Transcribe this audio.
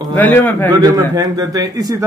गलियों में फेंक देते हैं। इसी तरह।